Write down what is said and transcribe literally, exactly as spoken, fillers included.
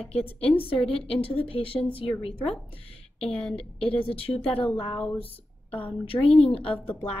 Gets inserted into the patient's urethra, and it is a tube that allows um, draining of the bladder.